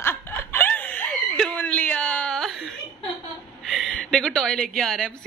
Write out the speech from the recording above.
ढूंढ लिया। देखो टॉय लेके आ रहा है।